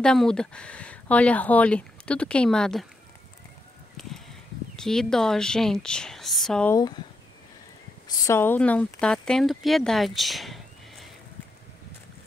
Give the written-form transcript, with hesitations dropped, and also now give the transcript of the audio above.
Da muda. Olha a holly, tudo queimada. Que dó, gente. Sol não tá tendo piedade.